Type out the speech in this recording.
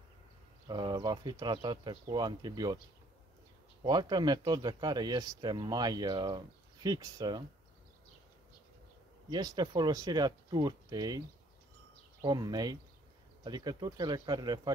Va fi tratată cu antibiotic. O altă metodă care este mai fixă este folosirea turtei homemade, adică turtele care le